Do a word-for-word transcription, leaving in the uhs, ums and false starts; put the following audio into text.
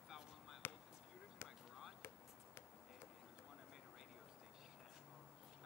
Found one of my old computers in my garage. It, it was one I made a radio station.